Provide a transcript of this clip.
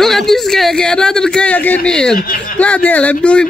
Look at this guy again, another guy again here. Bloody hell, I'm doing